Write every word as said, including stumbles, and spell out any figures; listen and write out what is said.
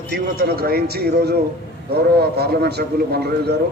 తీవ్రతను గ్రహించి ఈరోజు గౌరవ పార్లమెంట్ సభ్యులు మల్లు రవి గారు.